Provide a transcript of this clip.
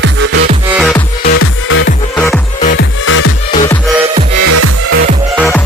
(no speech)